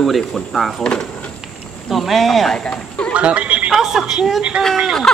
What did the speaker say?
ดูเด็กขนตาเขาเลย ตัวแม่ ครับ สดชื่นค่ะ